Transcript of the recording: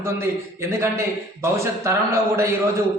ఉంటుంది. ఎందుకంటే భవిష్యత్ తరంలో కూడా ఈరోజు.